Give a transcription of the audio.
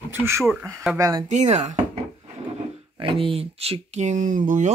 Too short. Valentina. I need chicken bouillon.